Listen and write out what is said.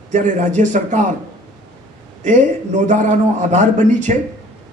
ત્યારે રાજ્ય સરકાર એ નોંધારાનો આધાર બની છે.